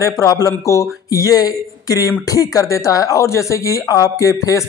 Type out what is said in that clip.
Problem को ये cream ठीक कर देता है। और जैसे कि आपके फेस।